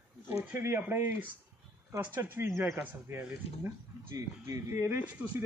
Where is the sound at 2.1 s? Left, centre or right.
Right.